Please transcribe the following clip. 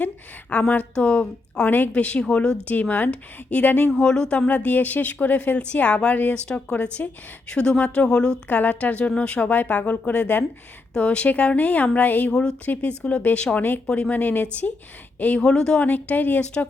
আমার তো অনেক বেশি হলুদ ডিমান্ড। ইদানিং হলুদ আমরা দিয়ে শেষ করে ফেলছি, আবার রিস্টক করেছি। শুধুমাত্র হলুদ কালারটার জন্য সবাই পাগল করে দেন, তো সে কারণেই আমরা এই হলুদ থ্রি পিসগুলো বেশ অনেক পরিমাণে এনেছি। এই হলুদও অনেকটাই রিস্টক।